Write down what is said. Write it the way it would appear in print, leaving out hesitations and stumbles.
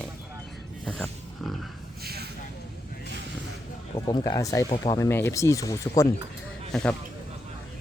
นะครับ พวกผมก็อาศัยพ่อพ่อแม่แม่ FC สู่สุคน นะครับ